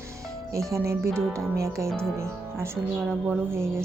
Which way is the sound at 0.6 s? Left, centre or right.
Right.